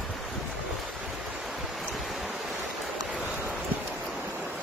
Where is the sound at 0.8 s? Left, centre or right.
Centre.